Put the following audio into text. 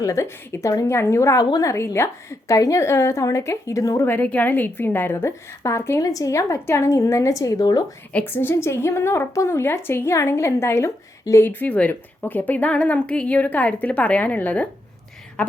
ഉള്ളത്. ഇത്തവണ ഇനി 500 ആവുമോ എന്നറിയില്ല. കഴിഞ്ഞ തവണയൊക്കെ 200 വരെയൊക്കെയാണ് ലേറ്റ് ഫീ ഉണ്ടായിരുന്നത്. അപ്പോൾ ആർക്കെങ്കിലും ചെയ്യാൻ പറ്റുകയാണെങ്കിൽ ഇന്ന് തന്നെ ചെയ്തോളൂ. എക്സ്റ്റൻഷൻ ചെയ്യുമെന്ന് ഉറപ്പൊന്നുമില്ല, ചെയ്യുകയാണെങ്കിൽ എന്തായാലും ലേറ്റ് ഫീ വരും. ഓക്കെ, അപ്പോൾ ഇതാണ് നമുക്ക് ഈ ഒരു കാര്യത്തിൽ പറയാനുള്ളത്. അപ്പോൾ